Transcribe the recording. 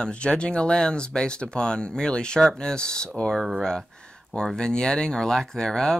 Judging a lens based upon merely sharpness or vignetting or lack thereof.